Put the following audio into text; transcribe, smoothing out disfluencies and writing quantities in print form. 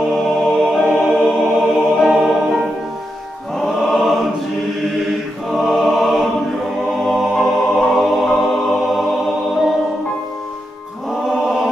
간직하며.